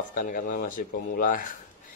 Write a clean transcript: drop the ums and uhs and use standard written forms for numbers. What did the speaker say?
Maafkan karena masih pemula.